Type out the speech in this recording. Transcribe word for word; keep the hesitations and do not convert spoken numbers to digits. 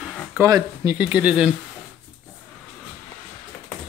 Go ahead, you could get it in.